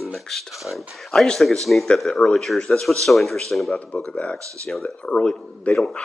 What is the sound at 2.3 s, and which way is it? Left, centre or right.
Speech, centre.